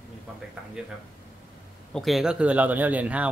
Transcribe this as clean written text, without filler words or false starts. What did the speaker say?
มีความแตกต่างเยอะครับ โอเคก็คือเราตอนนี้เราเรียน 5